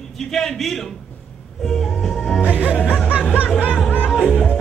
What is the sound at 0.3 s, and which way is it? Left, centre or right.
Speech, centre.